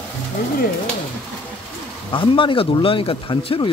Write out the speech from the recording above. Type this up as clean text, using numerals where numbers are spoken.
왜 그래? 아, 한 마리가 놀라니까 단체로.